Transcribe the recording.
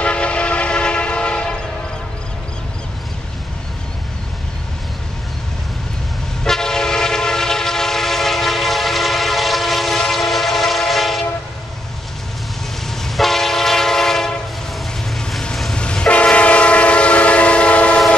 (no speech)